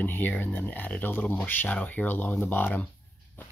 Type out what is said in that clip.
In here, and then added a little more shadow here along the bottom.